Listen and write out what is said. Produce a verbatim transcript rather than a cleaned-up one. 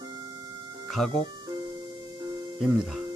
가곡입니다.